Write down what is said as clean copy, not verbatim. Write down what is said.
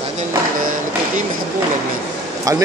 بعدين الكويتيين بيحبوه للماء.